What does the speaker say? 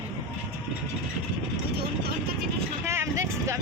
হ্যাঁ, আমি দেখছি তো।